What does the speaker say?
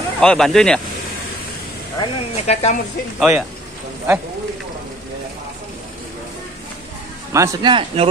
Oh, bantuin ya? Kan nyekat kamu di sini. Oh ya. Maksudnya nyuruh.